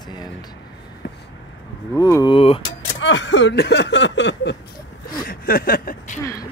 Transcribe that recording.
And ooh. Oh no!